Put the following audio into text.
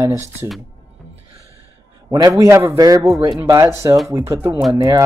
Minus 2. Whenever we have a variable written by itself, we put the 1 there.